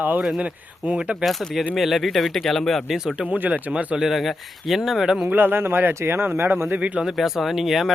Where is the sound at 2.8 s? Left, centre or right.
Centre.